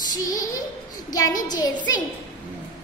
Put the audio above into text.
Shri Giani Zail Singh.